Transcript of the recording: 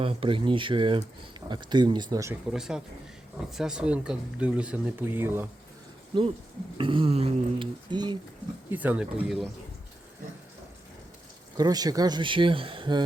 Пригнічує активність наших поросят. І ця свинка, дивлюся, не поїла. Ну, і ця не поїла. Коротше кажучи,